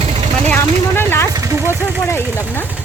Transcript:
মানে আমি মনে হয় লাস্ট 2 বছর পরে এলাম না।